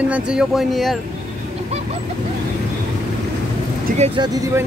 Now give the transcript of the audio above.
मान्छे यो बहिनी यार, ठिकै छ दिदी बहिनी।